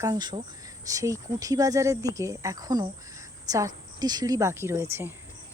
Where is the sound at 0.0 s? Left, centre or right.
Centre.